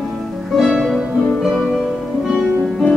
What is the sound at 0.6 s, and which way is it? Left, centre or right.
Music, centre.